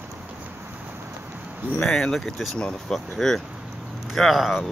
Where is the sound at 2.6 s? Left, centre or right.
Centre.